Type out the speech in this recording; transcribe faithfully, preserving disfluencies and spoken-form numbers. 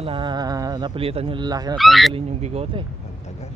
Na napilitan yung lalaki na tanggalin yung bigote. Ang tagal.